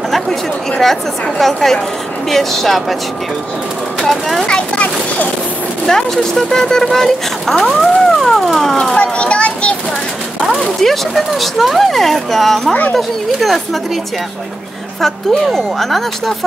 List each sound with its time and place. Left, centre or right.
0.1 s speech: centre
4.0 s speech: centre
4.7 s a sound: left
5.9 s speech: centre
8.9 s children playing: left
10.8 s speech: centre
15.0 s speech: centre